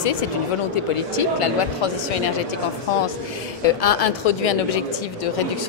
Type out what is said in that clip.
C'est une volonté politique. La loi de transition énergétique en France a introduit un objectif de réduction.